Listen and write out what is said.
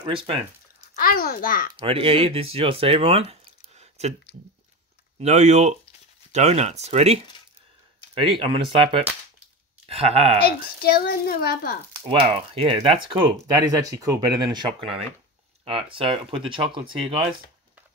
Wristband. I want that. Ready? Yeah, this is yours. So everyone, to know your donuts. Ready? Ready? I'm going to slap it. Haha. It's still in the rubber. Wow. Yeah, that's cool. That is actually cool. Better than a Shopkin, I think. All right, so I put the chocolates here, guys.